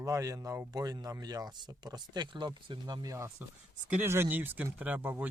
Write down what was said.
На убой, на м'ясо. Простих хлопців на м'ясо. З Крижанівським треба воювати.